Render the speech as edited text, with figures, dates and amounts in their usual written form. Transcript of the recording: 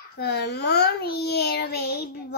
Good morning, little baby.